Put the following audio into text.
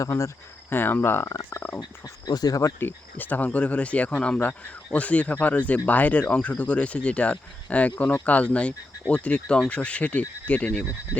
স্থাপনের, হ্যাঁ, আমরা ওসি পেপারটি স্থাপন করে ফেলেছি। এখন আমরা ওসি পেপারের যে বাইরের অংশটুকু রয়েছে, যেটার কোনো কাজ নাই, অতিরিক্ত অংশ, সেটি কেটে নিব।